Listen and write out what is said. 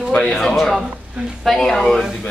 By the hour? Job. By the hour.